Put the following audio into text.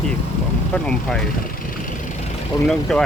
ชีพของพนมไพรครับ ผมนึกจะว่า